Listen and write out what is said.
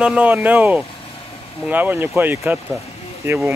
Noneho mwabonye ko ayikata. Reba.